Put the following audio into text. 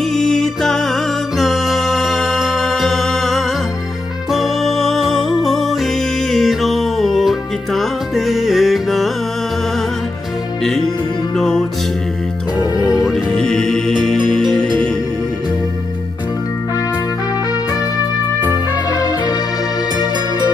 板が恋の痛手が命取り。